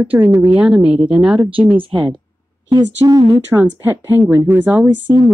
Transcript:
In the Reanimated and Out of Jimmy's Head. He is Jimmy Neutron's pet penguin who is always seen.